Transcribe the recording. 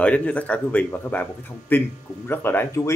Gửi đến cho tất cả quý vị và các bạn một cái thông tin cũng rất là đáng chú ý.